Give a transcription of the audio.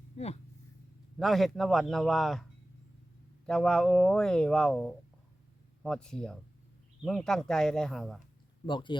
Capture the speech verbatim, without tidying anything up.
เราเฮ็ดนวัดนวาจะว่าโอ้ยเว้า ฮอดเฉียว มึงตั้งใจได้หาว่า บอกเชียว.